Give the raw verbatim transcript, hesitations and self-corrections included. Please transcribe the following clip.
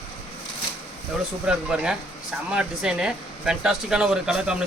எவ்வளோ சூப்பராக இருக்குது பாருங்க. செம்ம டிசைனு, ஃபேண்டாஸ்டிக்கான ஒரு கலர் காம்பினேஷன்.